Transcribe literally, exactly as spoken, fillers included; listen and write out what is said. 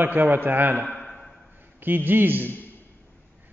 Wa ta'ala, qui disent.